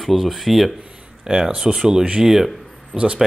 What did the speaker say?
Filosofia, sociologia, os aspectos.